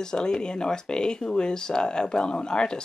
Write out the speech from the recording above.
Is a lady in North Bay who is a well-known artist.